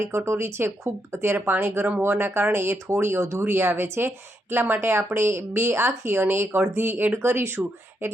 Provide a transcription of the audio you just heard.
કટોરી છે ખૂબ અત્યારે પાણી ગરમ હોવાના કારણે એ થોડી અધૂરી આવે છે, એટલા માટે આપણે બે આખી અને એક અડધી એડ કરીશું. એટલે.